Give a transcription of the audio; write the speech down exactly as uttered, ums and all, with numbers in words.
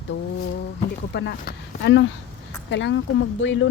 Ito, hindi ko pa na, ano, kailangan ko magbuilo.